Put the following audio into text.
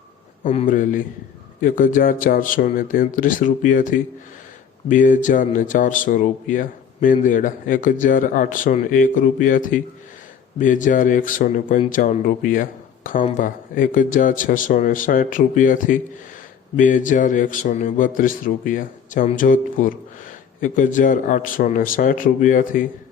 અમરેલી 1433 રૂપિયાથી 2400 રૂપિયા. મેંદરડા 1801 રૂપિયાથી 2155 રૂપિયા. ખાંભા 1660 રૂપિયાથી 2132 રૂપિયા. જામજોધપુર 1860 રૂપિયાથી.